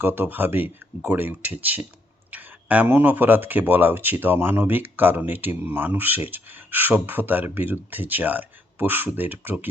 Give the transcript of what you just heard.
গতভাবে গড়ে উঠেছে। এমন অপরাধকে বলা উচিত অমানবিক, কারণ এটি মানুষের সভ্যতার বিরুদ্ধে যায়, পশুদের প্রকৃতি।